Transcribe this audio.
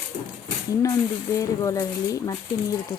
ಇನ್ನೊಂದು ಬೇರೆ ಬೌಲಲ್ಲಿ ಮತ್ತೆ ನೀರು.